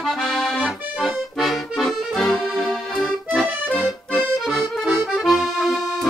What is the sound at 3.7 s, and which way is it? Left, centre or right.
Accordion, centre.